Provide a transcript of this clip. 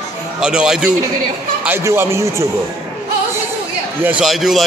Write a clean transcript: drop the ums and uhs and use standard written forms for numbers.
Oh no, I do. I'm a YouTuber. Oh, okay, cool, yeah. Yeah, so I do.